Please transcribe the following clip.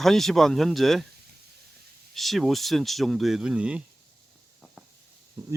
1시 반 현재 15cm 정도의 눈이.